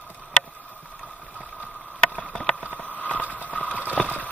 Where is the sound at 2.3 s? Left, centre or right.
Left.